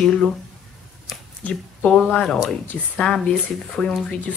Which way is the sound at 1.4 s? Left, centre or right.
Left.